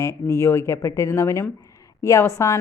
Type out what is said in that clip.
നിയോഗിക്കപ്പെട്ടിരുന്നവനും ഈ അവസാന.